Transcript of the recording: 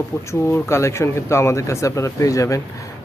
প্রচুর কালেকশন কিন্তু আমাদের কাছে আপনারা পেয়ে যাবেন।